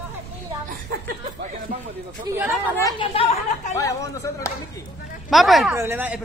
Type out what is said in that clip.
Y yo la que andaba en la calle. Vaya, vamos nosotros, Miki. Va pues. El problema.